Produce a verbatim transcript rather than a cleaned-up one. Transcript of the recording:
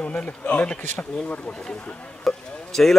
కృష్ణ. చేయలే.